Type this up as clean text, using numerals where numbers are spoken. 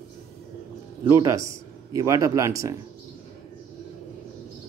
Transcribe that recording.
Lotus, ये water plants हैं।